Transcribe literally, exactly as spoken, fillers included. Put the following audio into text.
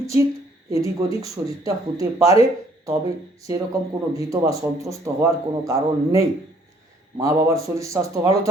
কিঞ্চিত এদিক ওদিক শরীরটা হতে পারে, তবে সেরকম কোনো ভীত বা সন্ত্রস্ত হওয়ার কোনো কারণ নেই। মা বাবার শরীর স্বাস্থ্য ভালো।